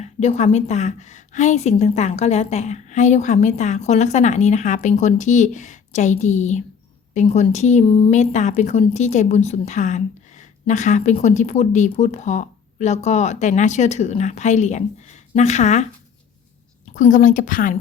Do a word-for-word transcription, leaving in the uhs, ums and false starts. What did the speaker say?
ด้วยความเมตตาให้สิ่งต่างๆ ก็แล้วแต่ให้ด้วยความเมตตาคนลักษณะนี้นะคะ เป็นคนที่ใจดี เป็นคนที่เมตตาเป็นคนที่ใจบุญสุนทาน นะคะ เป็นคนที่พูดดีพูดเพราะ แล้วก็แต่น่าเชื่อถือนะไพ่เหรียญนะคะ คุณกำลังจะผ่าน